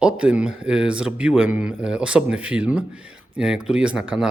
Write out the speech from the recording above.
O tym zrobiłem osobny film, który jest na kanale.